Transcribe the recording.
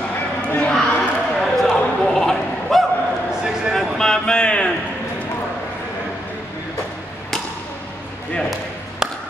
That's our boy. That's my man. Yeah.